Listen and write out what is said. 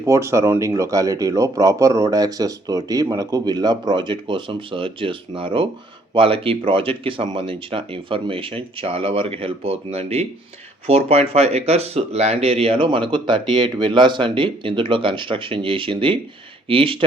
Airport surrounding లొకాలిటీలో proper road access తోటి మనకు villa project కోసం సర్చ్ చేస్తున్నారో వాళ్ళకి ఈ ప్రాజెక్ట్కి సంబంధించిన ఇన్ఫర్మేషన్ చాలా వరకు హెల్ప్ అవుతుందండి. 4.5 ఎకర్స్ ల్యాండ్ ఏరియాలో మనకు 38 విల్లాస్ అండి ఇందులో కన్స్ట్రక్షన్ చేసింది. ఈస్ట్.